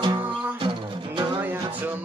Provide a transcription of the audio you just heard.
No hi ha.